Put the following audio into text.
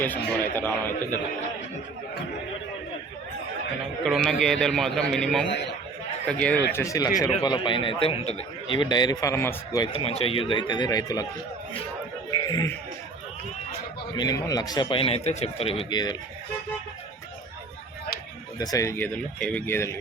ద్వారా అయితే రావడం అయితే జరుగుతుంది. ఇక్కడ ఉన్న గేదెలు మాత్రం మినిమం ఒక గేదె వచ్చేసి 1,00,000 రూపాయల పైన అయితే ఉంటుంది. ఇవి డైరీ ఫార్మర్స్కి అయితే మంచిగా యూజ్ అవుతుంది రైతులకు. మినిమం 1,00,000 పైన అయితే చెప్తారు ఇవి గేదెలు. పెద్ద సైజు గేదెలు, హెవీ గేదెలు.